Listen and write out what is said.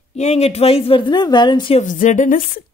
ஏன் இங்கே ட்வைஸ் வருதுன்னா valency of Zn is